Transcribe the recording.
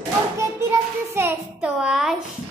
¿Por qué tiraste esto, Ash?